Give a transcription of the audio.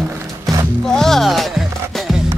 Fuck.